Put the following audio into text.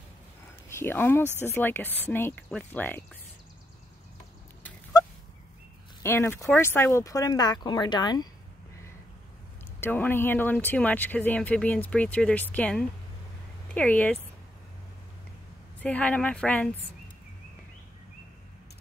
He almost is like a snake with legs. And of course I will put him back when we're done. Don't want to handle him too much because the amphibians breathe through their skin. There he is. Say hi to my friends.